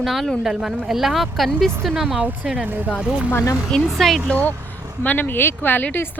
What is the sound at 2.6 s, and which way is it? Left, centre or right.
Speech, right.